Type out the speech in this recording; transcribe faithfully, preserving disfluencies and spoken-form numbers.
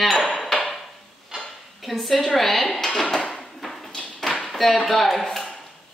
Now, considering they're both